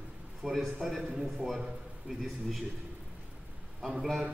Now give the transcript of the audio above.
for a study to move forward with this initiative. I'm glad.